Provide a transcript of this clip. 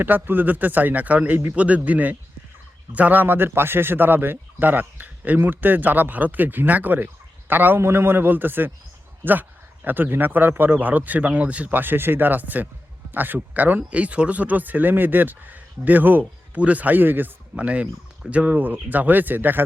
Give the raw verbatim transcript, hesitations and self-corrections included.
সেটা তুলে ধরতে চাই না, কারণ এই বিপদের দিনে যারা আমাদের পাশে এসে দাঁড়াবে দাঁড়াক। এই মুহূর্তে যারা ভারতকে ঘৃণা করে তারাও মনে মনে বলতেছে, যা এত ঘৃণা করার পরেও ভারত সেই বাংলাদেশের পাশে এসেই দাঁড়াচ্ছে, আসুক। কারণ এই ছোট ছোট ছেলে মেয়েদের দেহ পুরো ছাই হয়ে গেছে, মানে যেভাবে যা হয়েছে দেখা।